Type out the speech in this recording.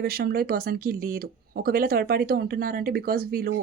విషయంలో ఈ పర్సన్కి లేదు. ఒకవేళ థర్డ్ పార్టీతో ఉంటున్నారంటే because వీళ్ళు.